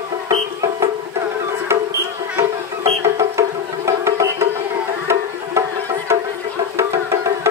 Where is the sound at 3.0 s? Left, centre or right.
Right.